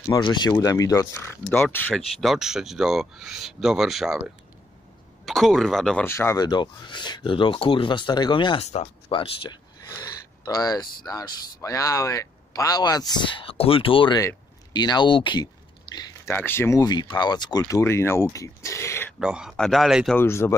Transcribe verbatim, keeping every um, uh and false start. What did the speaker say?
Może się uda mi dotrzeć, dotrzeć do, do Warszawy. Kurwa, do Warszawy, do, do kurwa Starego Miasta. Patrzcie. To jest nasz wspaniały Pałac Kultury i Nauki. Tak się mówi, Pałac Kultury i Nauki. No, a dalej to już zobaczymy.